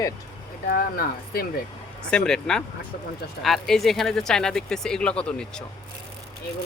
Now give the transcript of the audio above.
এটা না, same rate. Same rate না? 850 টাকা। আর এই যে এখানে যে চায়না দেখতেছি, এগুলো কত নিচ্ছ? এগুলো।